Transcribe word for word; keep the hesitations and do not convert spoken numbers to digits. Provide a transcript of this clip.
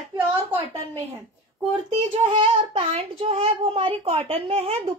Pure cotton में है। कुर्ती जो है और पैंट जो है वो हमारी कॉटन में है।